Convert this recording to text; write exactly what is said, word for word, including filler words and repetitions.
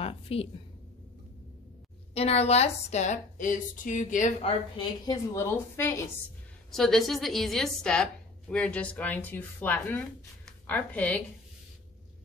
Feet. And our last step is to give our pig his little face. So this is the easiest step. We're just going to flatten our pig.